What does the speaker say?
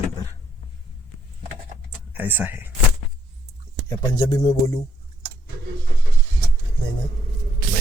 अंदर ऐसा है. या पंजाबी में बोलू? नहीं ना.